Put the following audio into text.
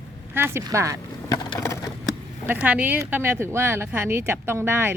50 บาท ราคานี้ป้าแมวถือว่าราคานี้จับต้องได้